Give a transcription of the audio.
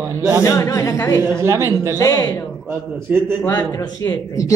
En la mente. No, en la cabeza. En la mente. 0, 4, 7. 4, 7.